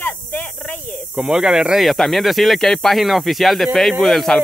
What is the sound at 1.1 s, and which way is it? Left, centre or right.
Speech, right.